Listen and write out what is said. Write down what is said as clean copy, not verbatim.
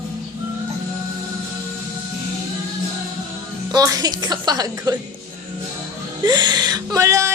Ay, kapagod. Malayo.